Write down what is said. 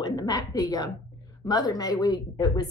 And the Mother Maywe, it was